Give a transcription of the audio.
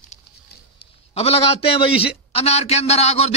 अब लगाते हैं भाई इस अनार के अंदर आग और।